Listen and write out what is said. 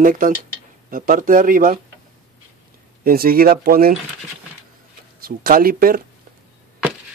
Conectan la parte de arriba, enseguida ponen su caliper.